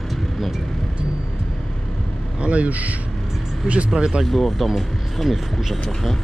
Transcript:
No. Ale już jest prawie tak jak było w domu. To mnie wkurza trochę.